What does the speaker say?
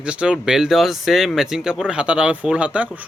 Adjustable belt দেওয়া আছে, same matching কাপড়ের, হাতাটা হবে ফুল হাতা, খুব।